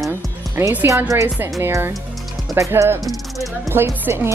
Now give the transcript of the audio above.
And you see Andrea sitting there with a cup, plate sitting here.